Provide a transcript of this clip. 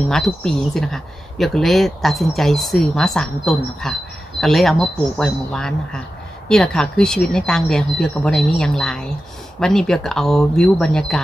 มาทุกปีจังซี้นะคะ เปียวก็เลยตัดสินใจซื้อมาสามต้นนะคะ ก็เลยเอามาปลูกไว้เมื่อวานนะคะ นี่แหละค่ะ คือชีวิตในต่างแดนของเปียวก็บ่ได้มีหยังหลาย วันนี้เปียวก็เอาวิวบรรยากาศ